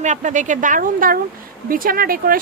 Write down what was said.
আমি আপনাদেরকে দারুণ দারুণ বিছানা ডেকোরেশন।